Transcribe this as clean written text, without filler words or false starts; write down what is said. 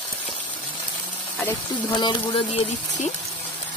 আর একটু ধনের গুঁড়ো দিয়ে দিচ্ছি।